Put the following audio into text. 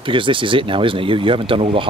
Because this is it now, isn't it? You haven't done all the